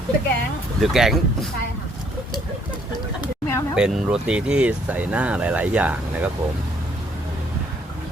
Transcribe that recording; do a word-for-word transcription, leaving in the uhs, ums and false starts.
The Gang The Gang ใช่ค่ะ เป็นโรตีที่ใส่หน้าหลาย ๆ อย่างนะครับผม